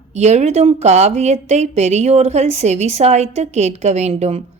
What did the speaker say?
எழுதும் காவியத்தை பெரியோர்கள் செவிசாய்த்து கேட்க வேண்டும்.